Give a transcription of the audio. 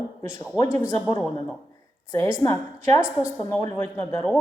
Пішоходів заборонено. Цей знак часто встановлюють на дорогах.